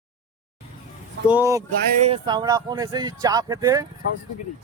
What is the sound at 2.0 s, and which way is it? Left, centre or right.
Speech, right.